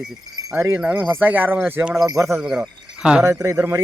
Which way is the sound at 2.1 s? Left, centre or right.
Right.